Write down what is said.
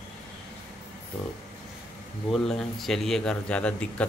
तो बोल रहे हैं चलिए अगर ज़्यादा दिक्कत।